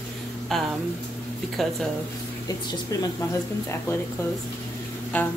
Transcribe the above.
Because of, it's just pretty much my husband's athletic clothes.